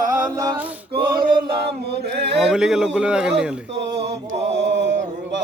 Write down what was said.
করলাম রে। আওয়ামী লীগের লোকগুলোর আগে নিয়ে এলে।